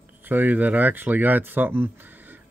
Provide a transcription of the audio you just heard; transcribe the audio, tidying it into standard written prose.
Show you that I actually got something.